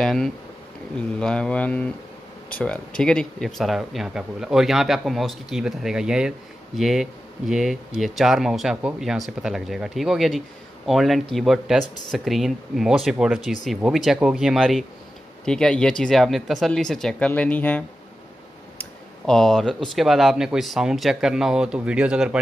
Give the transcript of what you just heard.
10, 11, 12, ठीक है जी। ये सारा यहाँ पे आपको बोला और यहाँ पे आपको माउस की की बता देगा, ये चार माउस है, आपको यहाँ से पता लग जाएगा, ठीक हो गया जी। Online keyboard test screen most important चीज़ थी, वो भी चेक होगी हमारी, ठीक है। ये चीज़ें आपने तसल्ली से चेक कर लेनी है। और उसके बाद आपने कोई साउंड चेक करना हो तो वीडियोज़ अगर पढ़।